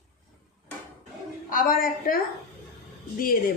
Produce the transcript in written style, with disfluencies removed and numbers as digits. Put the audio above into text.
আবার একটা দিয়ে দেব।